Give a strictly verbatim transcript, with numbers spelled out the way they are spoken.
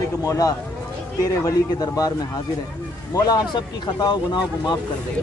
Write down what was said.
कि मौला तेरे वली के दरबार में हाजिर है। मौला हम सब की खता और गुनाहों को माफ़ कर दे।